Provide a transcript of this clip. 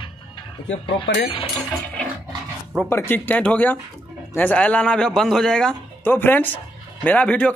देखिए प्रॉपर ये proper kick tent हो गया, ऐसे ऑयल आना भी अब बंद हो जाएगा। तो फ्रेंड्स मेरा वीडियो।